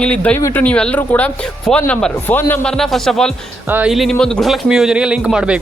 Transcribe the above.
ಇಲ್ಲಿ ದಯವಿಟ್ಟು ನೀವೆಲ್ಲರೂ ಕೂಡ ಫೋನ್ ನಂಬರ್ನ first of all ಇಲ್ಲಿ ನಿಮ್ಮೊಂದು ಗೃಹಲಕ್ಷ್ಮಿ ಯೋಜನೆಗೆ ಲಿಂಕ್ ಮಾಡಬೇಕು.